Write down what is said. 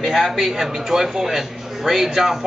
Be happy and be joyful and rage on.